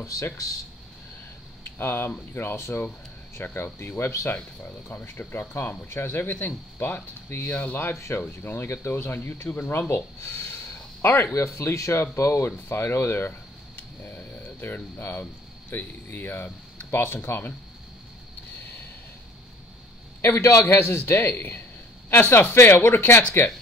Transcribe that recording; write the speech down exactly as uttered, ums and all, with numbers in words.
Six. Um, you can also check out the website, philo comic strip dot com, which has everything but the uh, live shows. You can only get those on YouTube and Rumble. All right, we have Felicia, Bo, and Fido there. Uh, they're in um, the, the uh, Boston Common. Every dog has his day. That's not fair. What do cats get?